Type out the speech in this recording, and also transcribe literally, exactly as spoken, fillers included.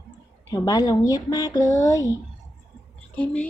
แถวบ้านเราเงียบมากเลย เข้าใจไหม?